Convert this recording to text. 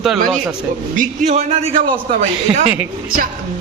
Loss আছে। বিক্রি হয় না দেখা লসটা ভাই, এটা।